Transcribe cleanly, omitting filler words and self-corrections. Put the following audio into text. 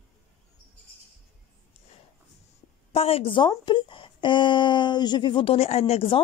Par exemple, je vais vous donner un exemple.